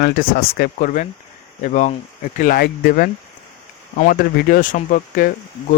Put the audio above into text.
চ্যানেলটি সাবস্ক্রাইব করবেন এবং একটি লাইক দেবেন। আমাদের ভিডিও সম্পর্কে।